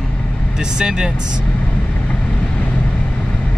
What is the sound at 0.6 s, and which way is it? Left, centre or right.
Speech, centre.